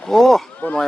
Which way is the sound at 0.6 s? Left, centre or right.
Left.